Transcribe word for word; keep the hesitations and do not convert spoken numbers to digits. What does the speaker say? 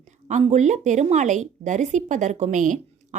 அங்குள்ள பெருமாளை தரிசிப்பதற்குமே.